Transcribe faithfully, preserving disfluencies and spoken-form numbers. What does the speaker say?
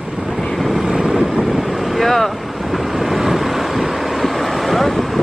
Yo.